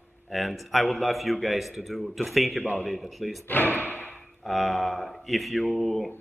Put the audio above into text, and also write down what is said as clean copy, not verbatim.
And I would love you guys to think about it at least. If you